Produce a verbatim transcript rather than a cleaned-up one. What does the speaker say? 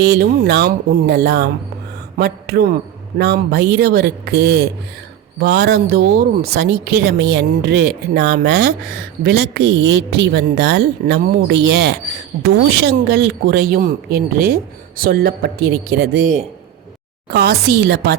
மேலும் நாம் உண்ணலாம். மற்றும் நாம் பைரவருக்கு வாரந்தோறும் சனிக்கிழமை அன்று நாம் விளக்கு ஏற்றி வந்தால் நம்முடைய தோஷங்கள் குறையும் என்று சொல்லப்பட்டிருக்கிறது. காசியில்.